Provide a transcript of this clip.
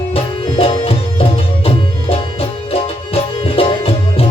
(no speech)